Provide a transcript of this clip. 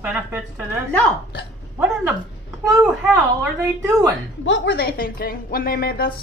Benefits to this? No. What in the blue hell are they doing? What were they thinking when they made this?